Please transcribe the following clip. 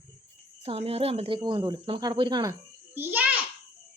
സ്വാമിയാർ അമ്പലത്തിലേക്ക് പോകുന്നുണ്ടല്ലോ, നമുക്ക് അവിടെ പോയിട്ട് കാണാം.